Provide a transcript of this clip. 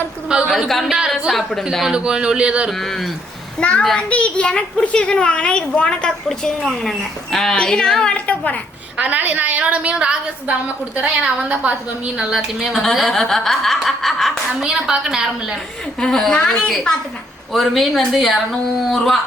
அது கொஞ்சம் குண்டா அது கம்மியா இருக்கும். சாப்பிடும்டா. இது கொஞ்சம் கொஞ்சம் ஒல்லியா தான் இருக்கும். நான் வந்து இது எனக்கு பிடிச்சதுன்னு வாங்கினேன், இது போனக்காக்கு பிடிச்சதுன்னு வாங்கினாங்க. இது நான் வளர்த்த போறேன். அதனால நான் என்னோட மீன் ராகேஷ் தானமா கொடுத்துறேன். ஏன்னா அவன் தான் பாத்துப்பான் மீன் எல்லாத்தையுமே வந்து. நான் மீனை பார்க்க நேரம் இல்லை எனக்கு. நானே இது பார்த்துப்பேன். ஒரு மீன் வந்து 200 ரூபா.